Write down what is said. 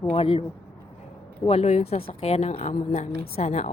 Walo. Walo yung sasakyan ng amo namin. Sana.